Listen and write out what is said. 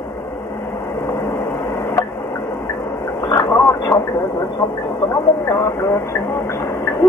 아, 참, 참, 대단한 놈이야. 그 참.